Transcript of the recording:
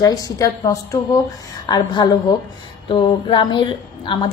যায়, সেটা নষ্ট হোক আর ভালো হোক। তো গ্রামের আমাদের।